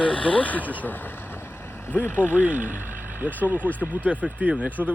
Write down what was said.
Дорожче чи що? Ви повинні, якщо ви хочете бути ефективним, якщо